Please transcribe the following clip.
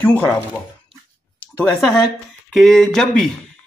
क्यों ख़राब हुआ। तो ऐसा है कि जब भी